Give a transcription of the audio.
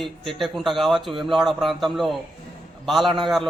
తెట్టెకుంట కావచ్చు, వేములవాడ ప్రాంతంలో బాలానగర్లో.